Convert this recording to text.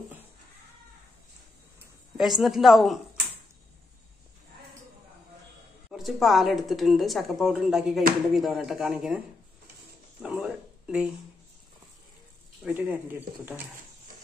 വിശന്നിട്ടുണ്ടാവും. കുറച്ച് പാലെടുത്തിട്ടുണ്ട്. ചക്ക പൗഡർ ഉണ്ടാക്കി കഴിക്കേണ്ട വിധമാണ് കേട്ടോ കാണിക്കുന്നത്. നമ്മൾ ദേ ഒരു കരണ്ടി എടുത്തുട്ടോ.